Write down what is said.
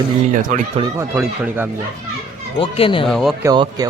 લીલો થોડીક થોડીક હો, થોડીક થોડીક આપજો. ઓકે ને? Okay okay.